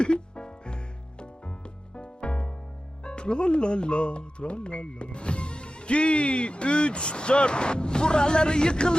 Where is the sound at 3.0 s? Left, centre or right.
Left.